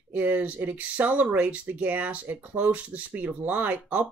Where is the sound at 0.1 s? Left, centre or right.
Right.